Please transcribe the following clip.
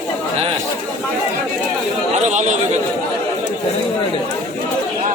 হ্যাঁ, আরো ভালো হবে।